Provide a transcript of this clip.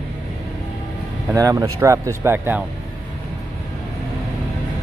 And then I'm going to strap this back down.